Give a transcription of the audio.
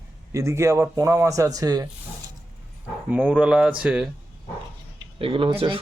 এদিকে আবার পোনা মাছ আছে, মৌরলা আছে, এগুলো হচ্ছে।